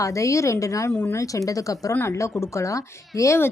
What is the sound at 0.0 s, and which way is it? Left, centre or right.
A woman's voice, left.